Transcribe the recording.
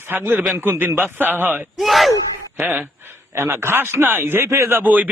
ছাগলের ব্যান কোন দিন বাচ্চা হয়? হ্যাঁ, এনা ঘাস নাই, যেই পেয়ে যাবো ওই।